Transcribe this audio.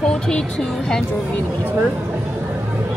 4200 millimeter.